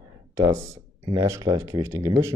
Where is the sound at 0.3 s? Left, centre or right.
Centre.